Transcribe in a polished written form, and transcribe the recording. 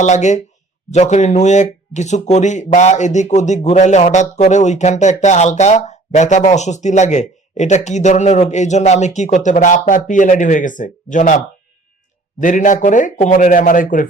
লাগে, যখনই নুয়ে কিছু করি বা এদিক ওদিক ঘুরাইলে হঠাৎ করে ওইখানটা একটা হালকা ব্যথা বা অস্বস্তি লাগে, এটা কি ধরনের রোগ? এই জন্য আমি কি করতে পারি? আপনার পিএলআইডি হয়ে গেছে জনাব, দেরি না করে কোমরের এমআরআই করে।